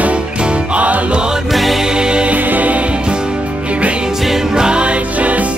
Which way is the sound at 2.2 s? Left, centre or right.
Right.